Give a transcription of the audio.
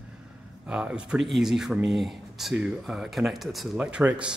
It was pretty easy for me to connect it to electrics.